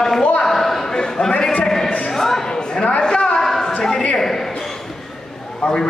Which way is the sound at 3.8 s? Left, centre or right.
Centre.